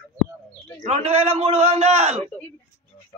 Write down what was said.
2300.